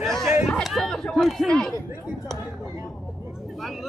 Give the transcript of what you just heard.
I had so much I wanted to say.